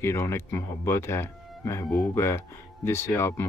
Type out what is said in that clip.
की रौनक मोहब्बत है, महबूब है, जिससे आप।